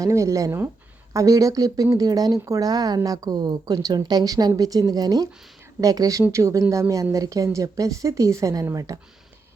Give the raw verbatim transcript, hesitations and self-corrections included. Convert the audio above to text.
అని వెళ్ళాను. ఆ వీడియో క్లిప్పింగ్ తీయడానికి కూడా నాకు కొంచెం టెన్షన్ అనిపించింది, కానీ డెకరేషన్ చూపిందాం మీ అందరికీ అని చెప్పేసి తీసాను అనమాట.